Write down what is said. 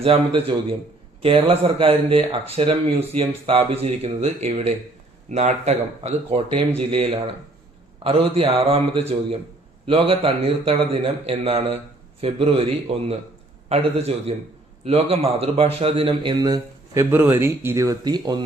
അഞ്ചാമത്തെ ചോദ്യം, കേരള സർക്കാരിന്റെ അക്ഷരം മ്യൂസിയം സ്ഥാപിച്ചിരിക്കുന്നത് എവിടെ? നാട്ടകം, അത് കോട്ടയം ജില്ലയിലാണ്. 66-ാമത്തെ ചോദ്യം, ലോക തണ്ണീർത്തട ദിനം എന്നാണ്? ഫെബ്രുവരി 1. അടുത്ത ചോദ്യം, ലോക മാതൃഭാഷാ ദിനം എന്ന്? ഫെബ്രുവരി 21.